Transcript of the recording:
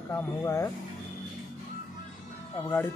काम हुआ है। अब गाड़ी।